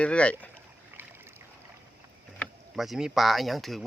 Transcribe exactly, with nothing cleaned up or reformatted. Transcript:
เรื่อยๆ ว่าจะมีปลาอหยังถือ